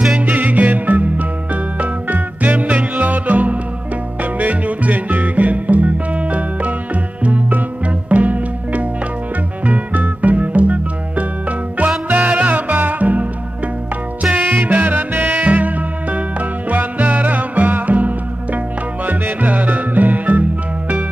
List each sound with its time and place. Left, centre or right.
0.2 s music: right
14.3 s music: right
14.6 s music: right